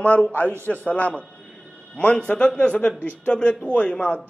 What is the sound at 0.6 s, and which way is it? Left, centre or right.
A man's voice, left.